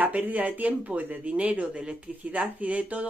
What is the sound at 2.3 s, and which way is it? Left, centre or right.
Speech, right.